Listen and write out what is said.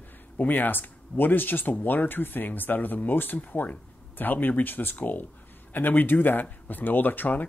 When we ask, what is just the one or two things that are the most important to help me reach this goal? And then we do that with no electronics.